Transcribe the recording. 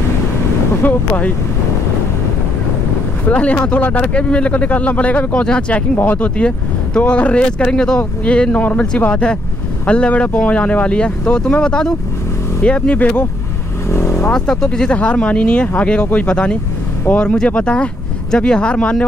ओ भाई फिलहाल यहाँ थोड़ा डर के भी मेरे को निकलना पड़ेगा, because यहाँ चेकिंग बहुत होती है, तो अगर रेस करेंगे तो ये नॉर्मल सी बात है, अल्लाह बेड़ा पहुँच जाने वाली है। तो तुम्हें बता दूँ ये अपनी बेबो आज तक तो किसी से हार मानी नहीं है, आगे का कोई पता नहीं। और मुझे पता है जब ये हार मानने